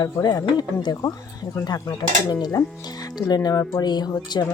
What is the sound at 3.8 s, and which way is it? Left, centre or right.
Speech, left.